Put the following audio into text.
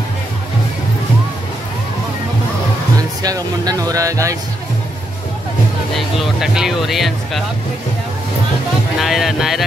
अंशिका का मुंडन हो रहा है गाइस, देख लो टकली हो रही है अंशिका। नायरा नायरा।